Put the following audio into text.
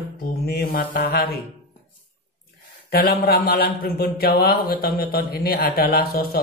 Bumi, Matahari. Dalam ramalan Primbon Jawa, Weton-weton ini adalah sosok